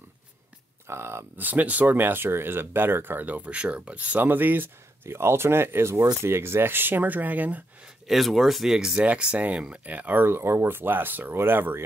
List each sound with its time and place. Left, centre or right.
0.8 s speech: right
1.4 s speech: right
7.8 s speech: centre; by 11.8 s right